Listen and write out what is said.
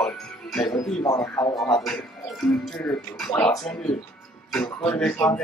每个地方的咖啡文化都不同。这是你要先去就是喝这杯咖啡。